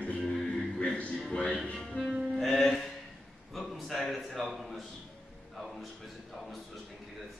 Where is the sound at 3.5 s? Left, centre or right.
Centre.